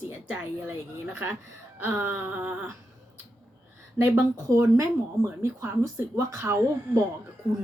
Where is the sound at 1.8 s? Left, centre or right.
Right.